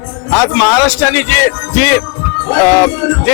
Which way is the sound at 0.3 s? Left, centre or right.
Left.